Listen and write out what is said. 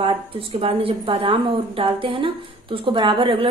उसके बाद में जब बादाम और डालते हैं ना तो उसको बराबर रेगुलर।